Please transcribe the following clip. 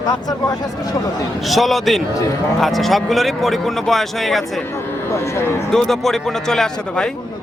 বাচ্চার বয়স আজকে 16 দিন। 16 দিন। আচ্ছা, সবগুলোরই পরিপূর্ণ বয়স হয়ে গেছে, দুধও পরিপূর্ণ চলে আসছে তো ভাই?